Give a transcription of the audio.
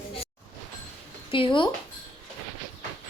Pihu.